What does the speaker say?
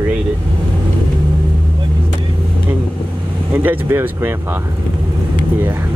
Ate it. And that's Bill's grandpa. Yeah.